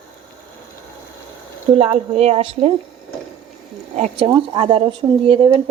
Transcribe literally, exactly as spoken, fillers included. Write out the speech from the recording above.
একটু লাল হয়ে আসলে এক চামচ আদা রসুন দিয়ে দেবেন।